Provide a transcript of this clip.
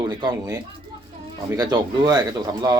ดูในกล้องตรงนี้ อ๋อมีกระจกด้วยกระจกสำรอง